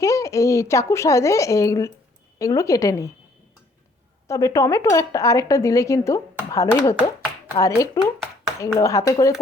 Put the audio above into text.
এই চাকুর সাহায্যে এগুলো কেটে নিই। তবে টমেটো একটা আরেকটা দিলে কিন্তু ভালোই হতো। আর একটু এগুলো হাতে করে।